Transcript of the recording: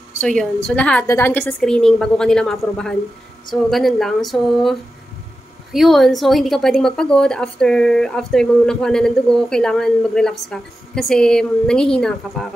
So, yun. So, lahat, dadaan ka sa screening bago ka nila maaprobahan. So, ganun lang. So, yun. So, hindi ka pwedeng magpagod after mong nakuha na ng dugo, kailangan mag-relax ka. Kasi, nangihina ka pa.